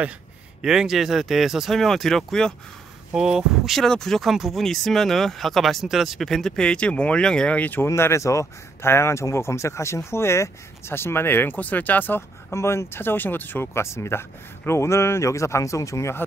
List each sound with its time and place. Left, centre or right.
0.6 s speech: centre
3.2 s speech: centre
3.8 s speech: centre
7.8 s speech: left